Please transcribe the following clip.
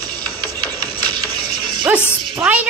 A spider!